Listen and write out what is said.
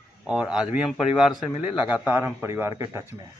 और आज भी हम परिवार से मिले, लगातार हम परिवार के टच में हैं।